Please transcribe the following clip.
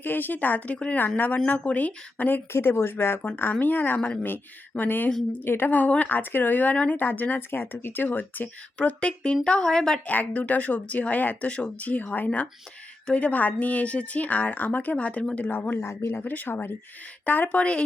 এসে তাড়াতাড়ি করে রান্না বান্না করেই মানে খেতে বসবো এখন আমি আর আমার মেয়ে। মানে এটা ভাবো আজকে রবিবার, মানে তার জন্য আজকে এত কিছু হচ্ছে। প্রত্যেক দিনটাও হয়, বাট এক দুটো সবজি হয়, এত সবজি হয় না। তো এই যে ভাত নিয়ে এসেছি, আর আমাকে ভাতের মধ্যে লবণ লাগবেই লাগবে, এটা সবারই। তারপরে এই।